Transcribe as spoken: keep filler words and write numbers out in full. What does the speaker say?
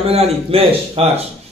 عليك ماشي خارج.